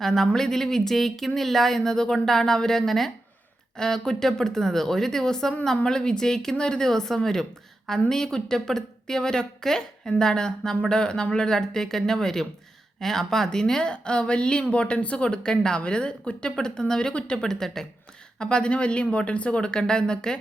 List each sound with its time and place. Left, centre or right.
0.0 s speech: centre